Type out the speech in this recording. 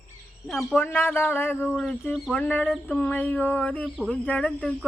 நான் பொண்ணாதால குளிச்சு பொண்ணெடுத்து மையோதி புடிச்செடுத்து.